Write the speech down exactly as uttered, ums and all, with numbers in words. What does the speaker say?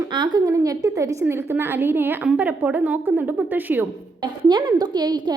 ആകെ ഇങ്ങനെ ഞെട്ടിത്തരിച്ച് നിൽക്കുന്ന അലീനയെ അമ്പരപ്പോടെ നോക്കുന്നുണ്ട് മുത്തശ്ശിയും. ഞാൻ എന്തൊക്കെയായി?